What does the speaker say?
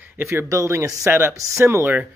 if you're building a setup similar